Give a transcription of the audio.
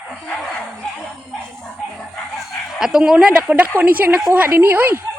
Atong una dako-dako ni siyang nakuha dinhi oy.